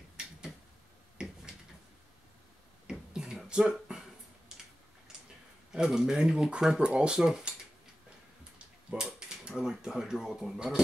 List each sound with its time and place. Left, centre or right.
1.2 s finger snapping: centre
2.9 s beatboxing: centre
5.7 s speech: centre
8.9 s speech: centre